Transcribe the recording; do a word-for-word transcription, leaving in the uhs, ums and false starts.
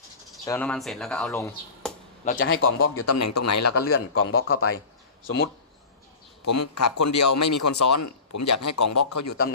เติมน้ำมันเสร็จแล้วก็เอาลง เราจะให้กล่องบล็อกอยู่ตำแหน่งตรงไหนเราก็เลื่อนกล่องบล็อกเข้าไป สมมุติ ผมขับคนเดียวไม่มีคนซ้อน ผมอยากให้กล่องบล็อกเขาอยู่ตำแหน่ง